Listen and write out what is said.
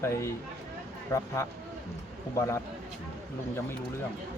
ไป รับพระ ครูบารัตน์ ลุงยังไม่รู้เรื่อง